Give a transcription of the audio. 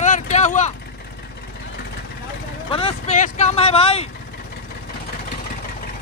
क्या हुआ? Brother space कम है भाई।